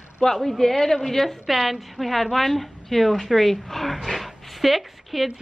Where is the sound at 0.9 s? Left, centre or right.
Centre.